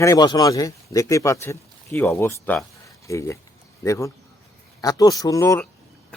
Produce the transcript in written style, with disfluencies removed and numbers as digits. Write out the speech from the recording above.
এখানে বসানো আছে, দেখতেই পাচ্ছেন কি অবস্থা। এই যে দেখুন, এত সুন্দর।